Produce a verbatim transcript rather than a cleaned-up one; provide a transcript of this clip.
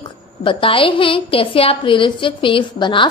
बताए हैं कैसे आप रियलिस्टिक फेस बना।